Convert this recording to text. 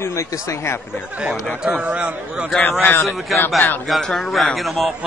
Do to make this thing happen here? Come on now, come on. Around. We're going to turn around as soon as we come back. We got to turn it around. Get them all.